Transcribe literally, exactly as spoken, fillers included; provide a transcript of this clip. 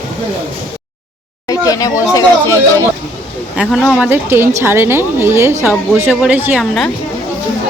ট্রেনে বসে গেছে, এখনো আমাদের ট্রেন ছাড়ে নেই। এই যে সব বসে পড়েছি আমরা।